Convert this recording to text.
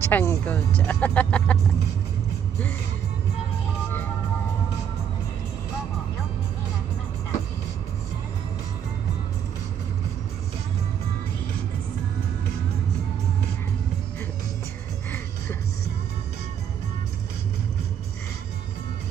Jungle.